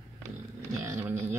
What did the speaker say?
Dạ, mình nhìn.